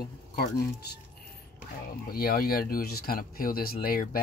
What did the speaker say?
Cartons. But yeah, all you gotta do is just kind of peel this layer back.